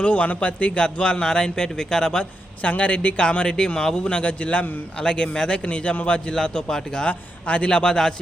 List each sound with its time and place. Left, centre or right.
0.0 s a man's voice: left; by 2.2 s centre
2.6 s a man's voice: left; by 7.0 s centre
7.0 s a man's voice: left